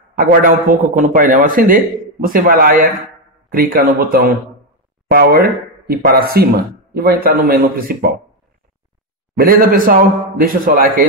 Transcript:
Aguardar um pouco quando o painel acender, você vai lá e clica no botão Power e para cima e vai entrar no menu principal. Beleza, pessoal? Deixa o seu like aí.